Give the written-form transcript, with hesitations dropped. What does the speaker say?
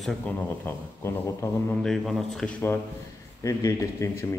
Isə qonaq otağı. Qonaq otağından da eyvana çıxış var. Ev qeyd etdiyim kimi.